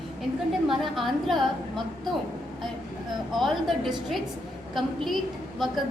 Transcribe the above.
ఎందుకంటే మన ఆంధ్ర మొత్తం all the districts complete ఒక.